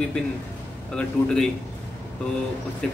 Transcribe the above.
Pin अगर टूट गई तो उससे।